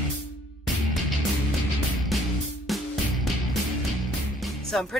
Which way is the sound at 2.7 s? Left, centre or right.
Centre.